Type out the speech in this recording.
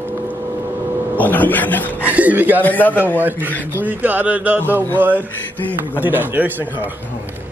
Oh no, we got another one. We got another one. We got another one. I think that's Erickson car.